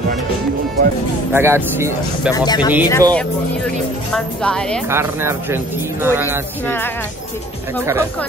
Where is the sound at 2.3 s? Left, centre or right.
Centre.